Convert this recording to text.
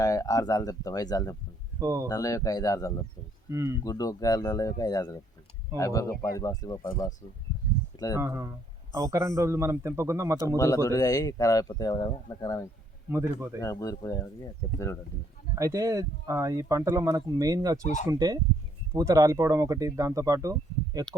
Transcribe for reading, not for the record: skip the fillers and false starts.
6 జాలు తెంపుతాం, 5 జాలు తెంపుతాం. 41 5 6 జాలు తెంపుతాం. గుడ్డు ఒక 41 5 6 జాలు తెంపుతాం. అవి ఒక 10 బాక్సులు, 10 బాక్సులు ఇట్లా తెంపుతాం. ఒక 2 రోజులు మనం తెంపకుండా మొత్తం మళ్ళీ దొడ్డుగా అయ్యి ఖరాబ్ అయిపోతాయి కదా, అట్లా ఖరాబ్ అయిపోతాయి, ముదిరిపోతాయి. ముదిరిపోతాయి అని చెప్తూనే ఉంటాను. అయితే ఈ పంటలో మనకు మెయిన్గా చూసుకుంటే పూత రాలిపోవడం ఒకటి, దాంతోపాటు ఎక్కువ.